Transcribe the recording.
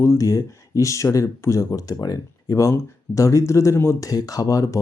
ফুল দিয়ে ঈশ্বরের পূজা করতে পারেন এবং দরিদ্রদের মধ্যে খাবার।